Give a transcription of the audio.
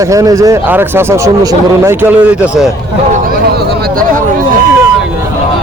দেখেন এই যে আরেক চাচা সুন্দর সুন্দর নায়িকা লয়ে যাইতেছে।